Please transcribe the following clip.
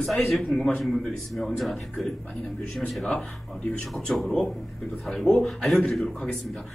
사이즈 궁금하신 분들 있으면 언제나 댓글 많이 남겨주시면 제가 리뷰 적극적으로 댓글도 달고 알려드리도록 하겠습니다.